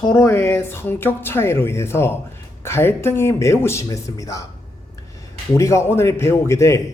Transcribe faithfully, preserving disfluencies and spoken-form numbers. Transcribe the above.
서로의 성격 차이로 인해서 갈등이 매우 심했습니다. 우리가 오늘 배우게 될